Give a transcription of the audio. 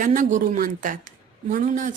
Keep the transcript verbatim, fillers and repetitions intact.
त्यांना गुरु मानतात. म्हणूनच.